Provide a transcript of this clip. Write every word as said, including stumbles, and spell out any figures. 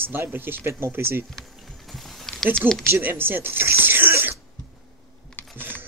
Snipe, ok, je pète mon P C. Let's go, j'ai une M sept.